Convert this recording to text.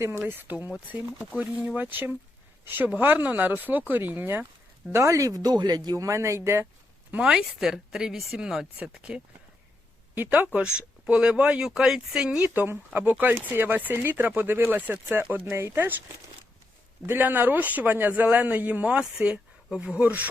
Тим листом оцим укорінювачем, щоб гарно наросло коріння. Далі в догляді у мене йде майстер 3,18. І також поливаю кальцинітом або кальцієва селітра, подивилася, це одне і те ж, для нарощування зеленої маси в горшку.